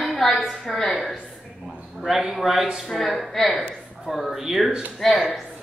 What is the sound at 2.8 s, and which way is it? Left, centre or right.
A man's voice, centre.